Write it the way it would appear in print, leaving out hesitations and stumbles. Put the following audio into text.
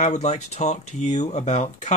I would like to talk to you about